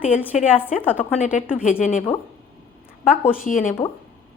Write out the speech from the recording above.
তেল ছেড়ে আসছে ততক্ষণ এটা একটু ভেজে নেব বা কষিয়ে নেব।